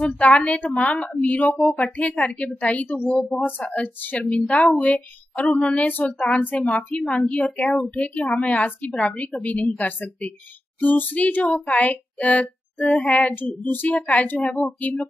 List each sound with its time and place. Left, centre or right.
0.0 s speech: left
13.3 s child singing: left
13.7 s speech: left